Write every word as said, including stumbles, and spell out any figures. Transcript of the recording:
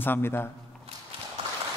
감사합니다.